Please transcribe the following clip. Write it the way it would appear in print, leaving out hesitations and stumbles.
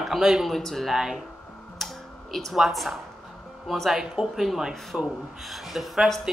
I'm not even going to lie, it's WhatsApp. Once I open my phone, the first thing